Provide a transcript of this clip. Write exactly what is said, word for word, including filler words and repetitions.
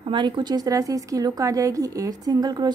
हमारी कुछ इस तरह से इसकी लुक आ जाएगी। Eight single crochet.